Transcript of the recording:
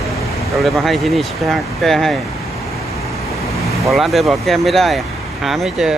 ก็เลยมาให้ที่นี่แก้ให้ พอร้านเดิมบอกแก้ไม่ได้ หาไม่เจอ